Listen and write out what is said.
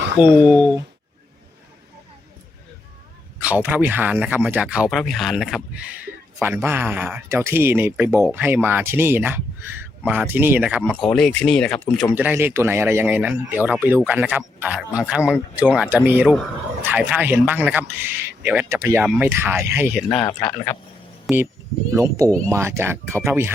ปู่ เขาพระวิหารนะครับ มาจากเขาพระวิหารนะครับ ฝันว่าเจ้าที่นี่ไปบอกให้มาที่นี่นะ มาที่นี่นะครับ มาขอเลขที่นี่นะครับ คุณผู้ชมจะได้เลขตัวไหนอะไรยังไงนั้น เดี๋ยวเราไปดูกันนะครับบางครั้งบางช่วงอาจจะมีรูปถ่ายพระเห็นบ้างนะครับ เดี๋ยวแอดจะพยายามไม่ถ่ายให้เห็นหน้าพระนะครับ มีหลวงปู่มาจากเขาพระวิหาร